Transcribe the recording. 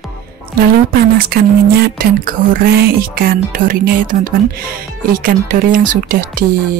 Lalu panaskan minyak dan goreng ikan dorinya ya teman-teman. Ikan dori yang sudah di